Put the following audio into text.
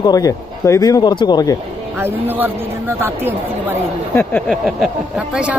കുറയ്ക്കേ, ഇതിൽ നിന്ന് കുറച്ച് കുറയ്ക്കേ. അതിന്ന് കുറച്ചിരുന്ന തത്തി എടുത്തിട്ട് പറയുന്നു. തത്ത.